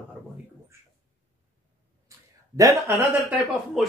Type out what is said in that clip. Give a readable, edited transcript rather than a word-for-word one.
Harmonic motion. Then another type of motion.